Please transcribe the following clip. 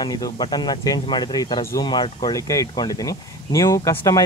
ನಾನು ಇದು ಬಟನ್ನ ಚೇಂಜ್ ಮಾಡಿದರೆ ಈ ಥರ ಝೂಮ್ ಮಾಡ್ಕೊಳ್ಳಿಕ್ಕೆ ಇಟ್ಕೊಂಡಿದ್ದೀನಿ. ನೀವು ಕಸ್ಟಮೈಸ್.